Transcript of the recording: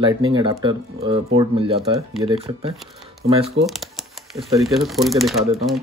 Lightning adapter port मिल जाता है, ये देख सकते हैं। तो मैं इसको इस तरीके से खोल के दिखा देता हूँ।